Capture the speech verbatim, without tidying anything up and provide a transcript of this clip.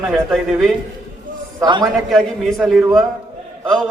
ಹೇಳ್ತಾ ಇದ್ದೀವಿ. ಸಾಮಾನ್ಯಕ್ಕಾಗಿ ಮೀಸಲಿರುವ. ಅ.